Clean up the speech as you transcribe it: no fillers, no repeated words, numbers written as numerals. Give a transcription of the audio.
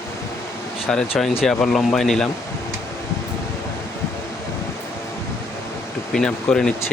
6.5 ইঞ্চি আবার লম্বায় নিলাম, একটু পিন আপ করে নিচ্ছি।